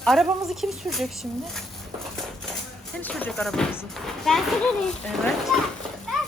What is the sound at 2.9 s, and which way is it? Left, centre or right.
Speech, centre.